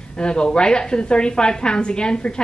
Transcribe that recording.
And I go right up to the 35 pounds again for 10.